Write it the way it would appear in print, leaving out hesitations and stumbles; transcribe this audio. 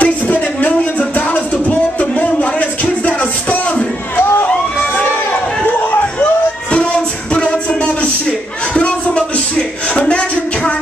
They spending millions of dollars to blow up the moon while there's kids that are starving. But on some other shit. But on some other shit. Imagine Kanye.